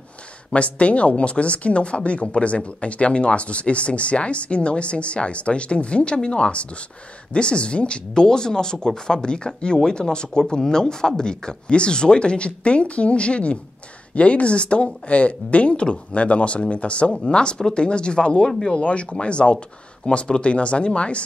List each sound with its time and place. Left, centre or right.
0.5 s speech: left
18.5 s speech: centre
18.8 s speech: left